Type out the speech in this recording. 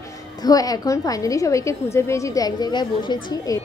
তো এখন ফাইনালি সবাইকে খুঁজে পেয়েছি, তো এক জায়গায় বসেছি।